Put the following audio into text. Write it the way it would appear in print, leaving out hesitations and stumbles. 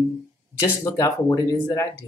Just look out for what it is that I do.